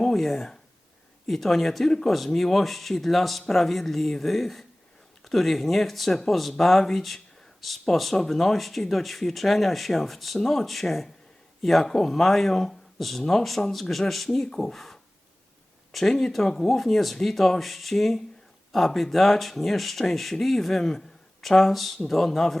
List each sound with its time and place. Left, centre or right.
0.0 s speech: centre